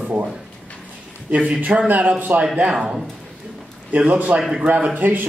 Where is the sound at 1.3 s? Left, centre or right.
Right.